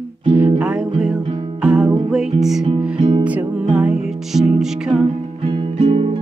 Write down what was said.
I wait till my change come.